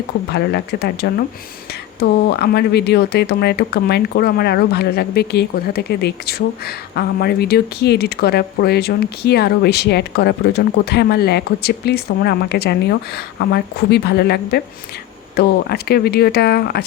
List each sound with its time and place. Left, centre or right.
0.3 s speech: left